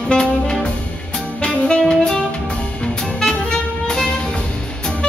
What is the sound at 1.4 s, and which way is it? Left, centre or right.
Saxophone, left.